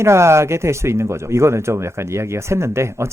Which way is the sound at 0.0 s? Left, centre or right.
Right.